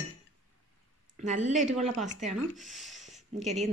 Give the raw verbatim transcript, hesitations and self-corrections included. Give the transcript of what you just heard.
നല്ല എരിവുള്ള പാസ്തയാണ്. എനിക്കരിയുന്നില്ല.